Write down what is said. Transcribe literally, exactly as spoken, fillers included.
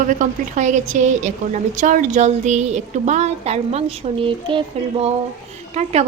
Complete হয়ে গেছে। এখন আমি চট জলদি একটু ভাত আর মাংস নিয়ে খেয়ে ফেলবো। টাটা।